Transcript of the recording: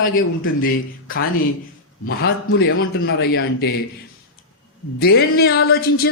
ఉంటుంది. కానీ మహాత్ములు ఏమంటున్నారయ్యా అంటే, దేన్ని ఆలోచించినా.